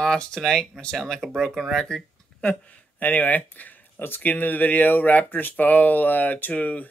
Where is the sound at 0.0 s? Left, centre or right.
Centre.